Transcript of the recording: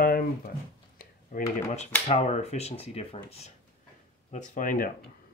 But are we going to get much of a power efficiency difference? Let's find out.